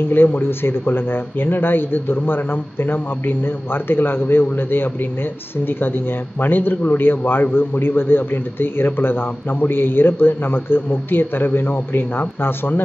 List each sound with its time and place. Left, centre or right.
0.1 s speech: left